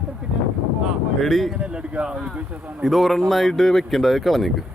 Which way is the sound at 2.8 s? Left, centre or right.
Centre.